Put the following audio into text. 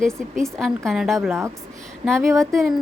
Recipes and Kannada vlogs. ನಾವಿವತ್ತು ನಿಮಗೆ.